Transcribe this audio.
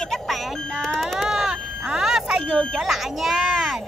Các bạn đó, đó, xoay ngược trở lại nha.